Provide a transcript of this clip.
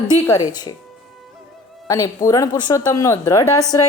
કરે છે અને પૂરણ પુરુષોત્તમનો દ્રઢ આશ્રય.